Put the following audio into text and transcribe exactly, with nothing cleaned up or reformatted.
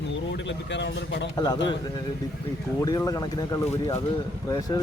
നൂറ് കോടി ക്ലബിൽ കയറാനുള്ള ഒരു പടം. അല്ല, അത് ഈ കോടികളുടെ കണക്കിനേക്കാൾ ഉപരി അത് പ്രേക്ഷകർ.